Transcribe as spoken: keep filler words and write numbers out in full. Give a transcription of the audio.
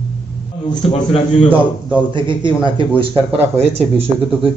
আমি বুঝতে পারছি না। দল দল থেকে কি ওনাকে বহিষ্কার করা হয়েছে বিষয়টুকু?